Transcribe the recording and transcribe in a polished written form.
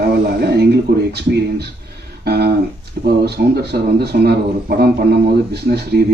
Travel ஆக எங்களுக்கு ஒரு எக்ஸ்பீரியன்ஸ். இப்போ சவுந்தர் சார் வந்து சொன்னார், ஒரு படம் பண்ணும்போது பிஸ்னஸ் ரீதியாக.